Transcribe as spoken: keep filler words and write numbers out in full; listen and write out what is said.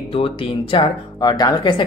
दो तीन चार। और डाउनलोड कैसे